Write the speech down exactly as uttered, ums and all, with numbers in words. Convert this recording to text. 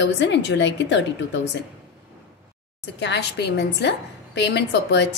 Thousand and ஜூலைக்கு thirty two thousand. So cash பேமெண்ட்ஸில் payment for purchase.